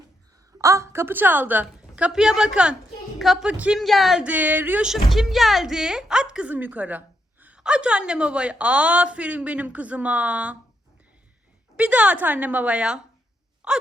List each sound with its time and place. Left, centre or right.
0.6 s a woman's voice: right
2.0 s a woman's voice: centre
3.8 s speech: centre
4.2 s a woman's voice: right
4.8 s a woman's voice: centre; by 7.6 s right
7.6 s a woman's voice: centre
11.8 s a woman's voice: right
13.6 s wail: centre